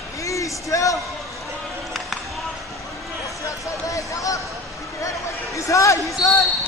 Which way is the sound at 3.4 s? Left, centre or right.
Left.